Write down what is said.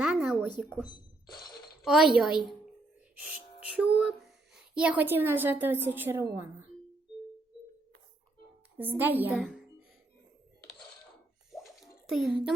На логіку. Ой-ой. Що? Я хотів нажати оцю червону. Здаємо. Да. Ти.